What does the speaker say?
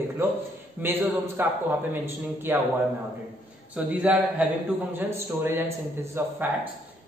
देख लो। मेसोसोम्स का आपको वहां पे मेंशनिंग किया हुआ है मैं already. So these are having two functions, storage and synthesis of fats.